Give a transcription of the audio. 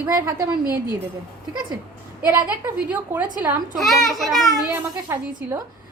ভাইয়ের হাতে আমার মেয়ে দিয়ে দেবে, ঠিক আছে? এর আগে একটা ভিডিও করেছিলাম চোখ বন্ধ করে, আমার মেয়ে আমাকে সাজিয়েছিল।